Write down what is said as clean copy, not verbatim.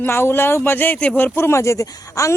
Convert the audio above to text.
माऊला मजा येते, भरपूर मजा येते. अंग.